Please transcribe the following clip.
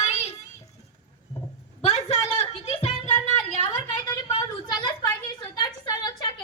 नाही. बस झालं, किती सहन करणार? यावर काहीतरी पाऊल उचललंच पाहिजे. स्वतःची संरक्षा.